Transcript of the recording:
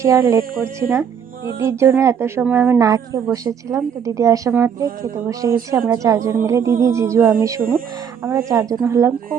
আর late করছি না। দিদির জন্য এত সময় আমি না খেয়ে বসেছিলাম, তো দিদি আসা মাত্রই খেতে বসে গেছি আমরা চারজন মিলে, দিদি, জিজু, আমি, সোনু, আমরা চারজন হলাম খুব।